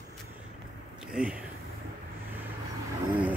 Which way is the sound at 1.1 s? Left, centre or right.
Centre.